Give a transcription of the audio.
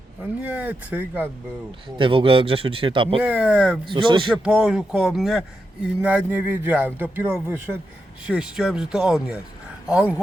No nie, cygan był. Ty w ogóle, Grzesiu, dzisiaj ta. Nie, wziął Słyszysz? się, położył koło mnie i nawet nie wiedziałem. Dopiero wyszedł, się ściąłem, że to on jest. A on.